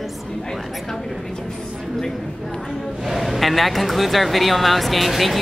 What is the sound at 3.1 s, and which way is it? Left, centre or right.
Speech, centre.